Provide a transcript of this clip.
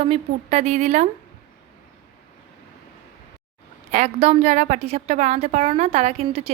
আমি পুরটা দিয়ে দিলাম। একদম যারা পাটিসাপটা বানাতে পারো না তারা কিন্তু